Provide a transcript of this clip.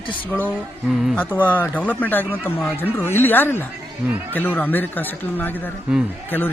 ಆರ್ಟಿಸ್ಟ್ಗಳು ಅಥವಾ ಡೆವಲಪ್ಮೆಂಟ್ ಆಗಿರುವಂತ ಜನರು ಇಲ್ಲಿ ಯಾರಿಲ್ಲ. ಕೆಲವರು ಅಮೆರಿಕ ಸೆಟಲ್ ಆಗಿದ್ದಾರೆ, ಕೆಲವರು.